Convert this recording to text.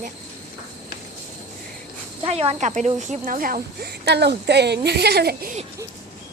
เนี่ย ถ้าย้อนกลับไปดูคลิปนะแพมตลกตัวเองแน่เลย